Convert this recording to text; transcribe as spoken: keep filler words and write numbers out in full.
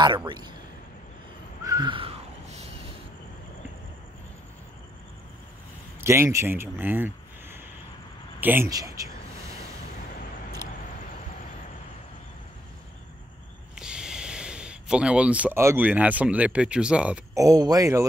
Battery. Game changer, man. Game changer. If only I wasn't so ugly and had something to take pictures of. Oh, wait, I